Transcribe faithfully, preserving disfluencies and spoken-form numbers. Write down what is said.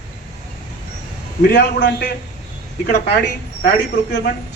మిర్యాలగూడ అంటే ఇక్కడ paddy paddy procurement.